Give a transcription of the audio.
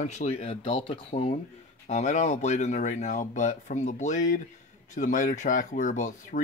Essentially a Delta clone. I don't have a blade in there right now, but from the blade to the MiterTrack, we're about 3